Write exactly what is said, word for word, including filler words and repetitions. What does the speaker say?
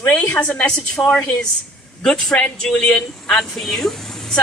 Ray has a message for his good friend Julian and for you. So.